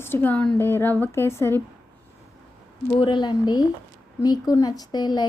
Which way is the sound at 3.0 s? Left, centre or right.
Centre.